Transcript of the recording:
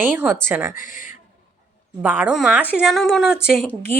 হচ্ছে না। 12 মাসই যেন মনে হচ্ছে।